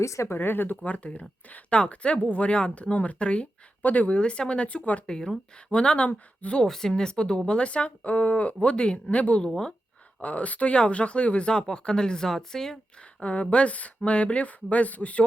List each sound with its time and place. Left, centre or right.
0.0 s speech: left
0.3 s speech: left
0.9 s speech: left
5.0 s speech: centre
6.6 s speech: centre
9.5 s speech: centre
10.2 s speech: left; by 13.2 s centre
13.2 s speech: left